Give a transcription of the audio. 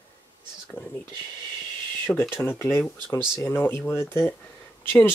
This is going to need a sugar ton of glue. I was going to say a naughty word there. Change.